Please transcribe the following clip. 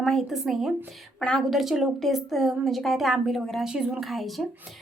माहीतच नाही आहे, पण अगोदरचे लोक तेच म्हणजे काय ते आंबील वगैरे शिजवून खायचे.